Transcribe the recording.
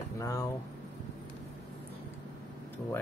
Now to